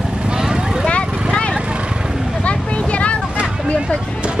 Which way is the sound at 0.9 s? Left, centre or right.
Left.